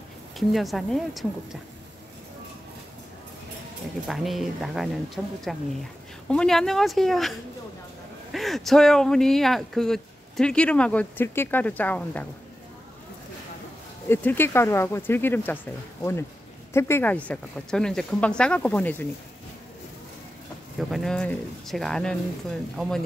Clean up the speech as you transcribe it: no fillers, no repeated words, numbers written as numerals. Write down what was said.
김여산의 청국장. 여기 많이 나가는 청국장이에요. 어머니 안녕하세요. 저요 어머니 그 들기름하고 들깨가루 짜온다고. 들깨가루하고 들기름 짰어요. 오늘 택배가 있어갖고 저는 이제 금방 싸갖고 보내주니까. 요거는 제가 아는 분 어머니.